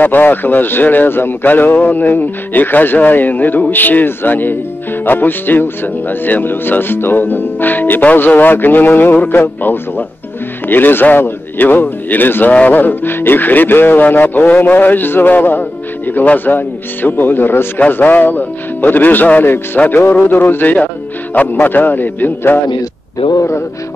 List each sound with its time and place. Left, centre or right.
0.0 s speech: left